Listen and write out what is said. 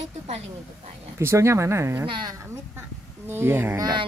Itu paling itu Pak ya. Bisulnya mana ya? Nah, amit Pak. Nih, ya, nah.